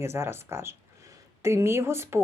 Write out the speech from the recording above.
Зараз скаже. Ти мій Господь.